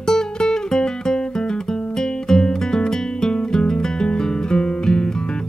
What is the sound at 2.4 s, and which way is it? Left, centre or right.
Music, left.